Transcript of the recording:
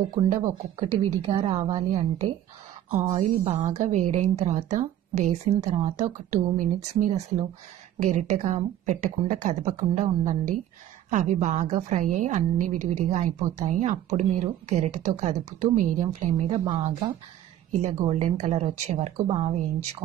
పోకుండా ఒక్కొక్కటి విడిగా రావాలి అంటే ఆయిల్ బాగా వేడైన తర్వాత వేసిన తర్వాత ఒక 2 మినిట్స్ మీరు అసలు గెరిటగా పెట్టకుండా కదపకుండా ఉండండి. అవి బాగా ఫ్రై అయ్యి అన్నీ విడివిడిగా అయిపోతాయి. అప్పుడు మీరు గెరిటతో కదుపుతూ మీడియం ఫ్లేమ్ మీద బాగా ఇలా గోల్డెన్ కలర్ వచ్చే వరకు బాగా వేయించుకోండి.